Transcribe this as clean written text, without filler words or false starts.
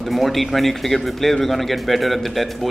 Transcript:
The more T20 cricket we play, we're going to get better at the death bowling.